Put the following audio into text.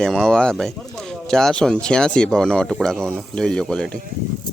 એમ આવા ભાઈ 486 ભાવ નવા ટુકડા ઘઉંનો. જોઈ લો ક્વોલિટી.